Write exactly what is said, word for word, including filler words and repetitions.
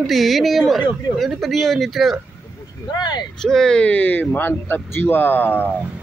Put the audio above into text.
Ini ini video ini teriak. Sui, mantap jiwa.